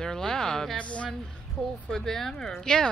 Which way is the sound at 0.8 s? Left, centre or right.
Left.